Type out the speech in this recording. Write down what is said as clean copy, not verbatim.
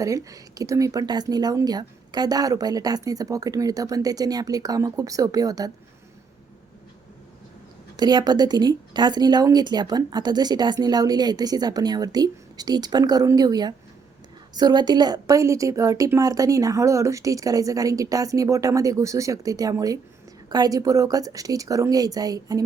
करेल की तुम्ही पण टाचणी लावून घ्या. काय 10 रुपयाला टाचणीचं पॉकेट मिळतं, पण त्याच्याने आपले कामं खूप सोपे होतात. तर या पद्धतीने टाचणी लावून घेतली आपण. आता जशी टाचणी लावलेली आहे तशीच आपण यावरती स्टिच पण करून घेऊया. सुरुवातीला पहिली टीप मारताना ना हळूहळू स्टिच करायचं, कारण की टाचणी बोटामध्ये घुसू शकते, त्यामुळे काळजीपूर्वकच स्टिच करून घ्यायचं आहे. आणि